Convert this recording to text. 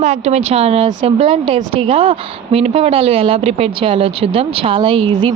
Back to my channel. Simple and టేస్టీగా మినపవడాలు ఎలా prepare చేయాలో చూద్దాం. చాలా ఈజీ.